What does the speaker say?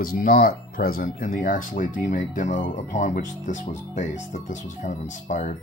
Was not present in the Axelay demake demo upon which this was based, that this was kind of inspired